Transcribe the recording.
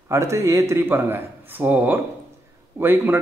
அடுத்து A3 பாருங்கள், 4, ஒய்க்கு முன்னாடி.